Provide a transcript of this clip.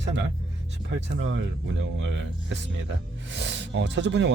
18채널 운영을 했습니다. 차주분이.